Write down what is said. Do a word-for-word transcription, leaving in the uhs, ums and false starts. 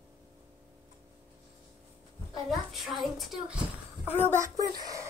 I'm not trying to do a real backbend.